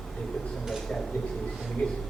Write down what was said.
लेखक संघाचे अध्यक्ष शेंडगे.